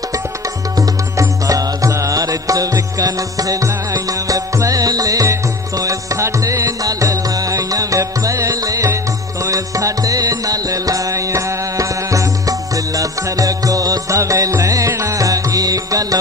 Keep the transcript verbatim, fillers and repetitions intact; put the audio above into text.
बाजार च विकन सिलाइयां वे पहले तोए साडे नाल लाइयां वे पहले तोए साडे नाल लाइयां। जिला सरगोधा वे लैना ई गल।